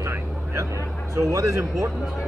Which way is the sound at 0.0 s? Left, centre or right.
Right.